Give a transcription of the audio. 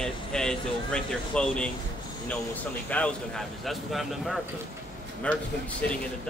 Heads, they'll rent their clothing, you know, when something bad was gonna happen. So that's what's gonna happen to America. America's gonna be sitting in the